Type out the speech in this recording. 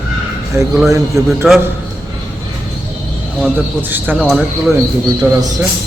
এগুলো ইনকিউবেটর। আমাদের প্রতিষ্ঠানে অনেকগুলো ইনকিউবেটর আছে।